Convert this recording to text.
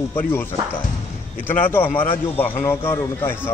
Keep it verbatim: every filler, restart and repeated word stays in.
ऊपर ही हो सकता है। इतना तो हमारा जो वाहनों का और उनका हिसाब।